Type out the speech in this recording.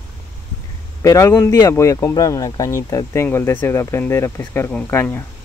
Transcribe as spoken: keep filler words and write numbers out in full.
Pero algún día voy a comprarme una cañita. Tengo el deseo de aprender a pescar con caña.